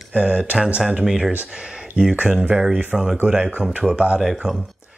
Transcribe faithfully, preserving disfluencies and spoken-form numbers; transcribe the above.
uh, ten centimeters, you can vary from a good outcome to a bad outcome.